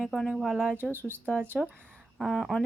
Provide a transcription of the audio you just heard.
অনেক ভালো আছো, সুস্থ আছো। অনেক।